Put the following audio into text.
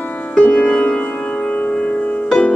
(no speech)